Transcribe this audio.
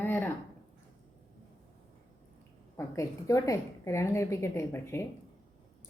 വേറെ കെട്ടിച്ചോട്ടെ, കല്യാണം കഴിപ്പിക്കട്ടെ, പക്ഷേ.